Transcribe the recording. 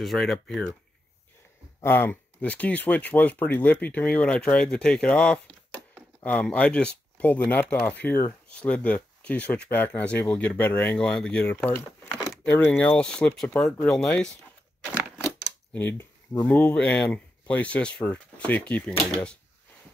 Is right up here. This key switch was pretty lippy to me when I tried to take it off. I just pulled the nut off here, slid the key switch back, and I was able to get a better angle on it to get it apart. Everything else slips apart real nice. And you'd remove and place this for safekeeping, I guess.